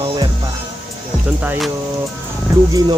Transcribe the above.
Nowhere pa. Yan, doon tayo lugi no.